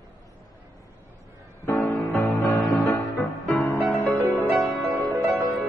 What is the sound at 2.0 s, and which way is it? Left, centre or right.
Music, left.